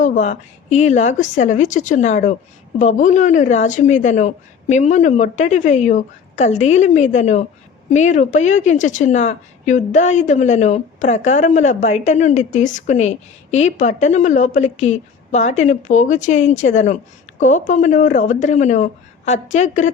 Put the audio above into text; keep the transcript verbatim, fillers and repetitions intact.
యెహోవా ఈలాగు సెలవిచ్చుచున్నాడు, బబులోను రాజు మీదను మిమ్మును ముట్టడి వేయు కల్దీయుల మీదను మీరుపయోగించుచున్న యుద్ధాయుధములను ప్రాకారముల బయట నుండి తీసుకుని ఈ పట్టణము లోపలికి వాటిని పోగు చేయించెదను. కోపమును రౌద్రమును అత్యగ్ర.